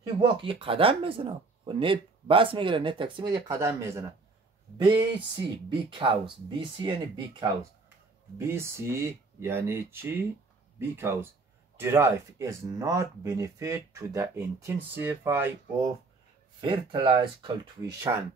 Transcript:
He walk، یه قدم می‌زنه، نه bus می‌گیره نه تاکسی می‌گیره، قدم می‌زنه. BC، because، BC یعنی because، BC یعنی چی؟ Because drive is not benefit to the intensify of fertilize cultivation.